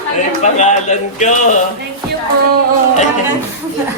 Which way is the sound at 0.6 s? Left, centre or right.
Left.